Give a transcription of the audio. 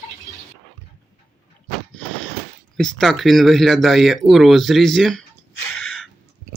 Ось так він виглядає у розрізі.